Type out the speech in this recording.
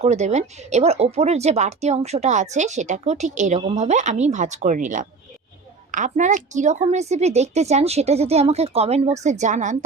করে দেবেন। এবার ওপরের যে বাড়তি অংশটা আছে সেটাকেও ঠিক এরকমভাবে আমি ভাঁজ করে নিলাম। আপনারা কীরকম রেসিপি দেখতে চান সেটা যদি আমাকে কমেন্ট বক্সে জানান।